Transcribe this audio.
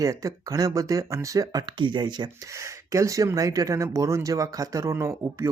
તે ઘણે બધે અંશે અટકી જાય છે. કેલ્શિયમ નાઇટ્રેટ અને બોરોન જેવા ખાતરોનો ઉપયોગ.